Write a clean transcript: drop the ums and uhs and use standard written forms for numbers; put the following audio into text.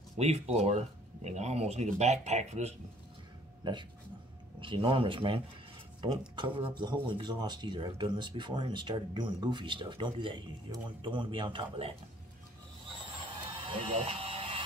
Leaf blower. I mean, I almost need a backpack for this. That's enormous, man. Don't cover up the whole exhaust either. I've done this before and started doing goofy stuff. Don't do that. You don't want to be on top of that. There you go.